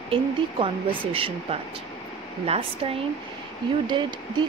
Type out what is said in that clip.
in the conversation part. Last time you did the